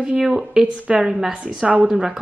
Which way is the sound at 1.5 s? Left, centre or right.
Centre.